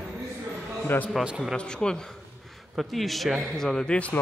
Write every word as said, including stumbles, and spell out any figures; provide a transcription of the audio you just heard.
Brez prask in brez poškodb. Platišče, zadaj desno.